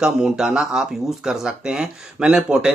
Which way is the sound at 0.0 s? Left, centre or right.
Centre.